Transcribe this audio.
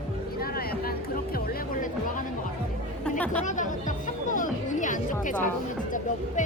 이 나라 약간 그렇게 원래 돌아가는 것 같아. 근데 그러다가 딱 한 번 운이 안 좋게 맞아. 잡으면 진짜 몇 배.